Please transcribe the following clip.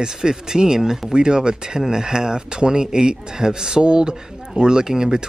Is 15. We do have a 10.5. 28 have sold. We're looking in between.